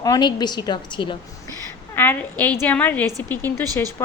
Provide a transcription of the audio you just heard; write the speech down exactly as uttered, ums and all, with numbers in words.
অনেক বেশি টক ছিল। আর এই যে আমার রেসিপি কিন্তু শেষ।